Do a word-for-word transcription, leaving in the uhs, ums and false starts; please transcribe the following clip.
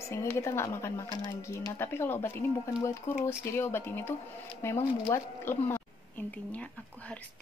Sehingga kita nggak makan-makan lagi. Nah, tapi kalau obat ini bukan buat kurus, jadi obat ini tuh memang buat lemak. Intinya aku harus.